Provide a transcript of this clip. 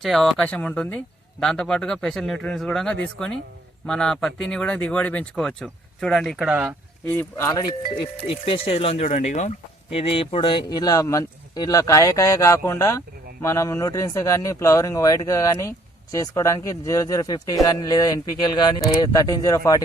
అవకాశం ఉంటుంది. దాంతోపాటుగా స్పెషల్ న్యూట్రియంట్స్ కూడా తీసుకొని మన పత్తిని కూడా దిగుబడి పెంచుకోవచ్చు. చూడండి, ఇక్కడ ఇది ఆల్రెడీ ఇప్పే స్టేజ్లో ఉంది చూడండి. ఇగో ఇది ఇప్పుడు ఇలా కాయ కాయ కాకుండా మనం న్యూట్రియన్స్ కానీ ఫ్లవరింగ్ వైట్గా కానీ చేసుకోవడానికి 0050 కానీ లేదా ఎన్పికేలు కానీ 13040.